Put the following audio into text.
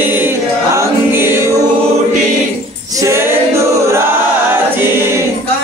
अंगी उटी शेंदुराची.